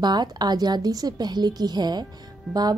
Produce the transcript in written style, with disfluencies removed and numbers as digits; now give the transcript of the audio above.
बात आज़ादी से पहले की है। बाबा।